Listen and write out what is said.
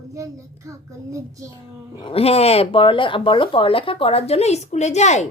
হ্যাঁ, বলো, পড়ালেখা করার জন্য স্কুলে যাই।